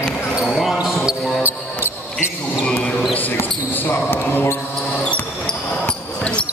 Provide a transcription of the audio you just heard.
Alonso, Inglewood, 6'2" sophomore.